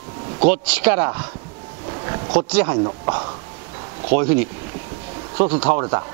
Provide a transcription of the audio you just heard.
こっちからこっちに入んの。こういうふうに。そうすると倒れた。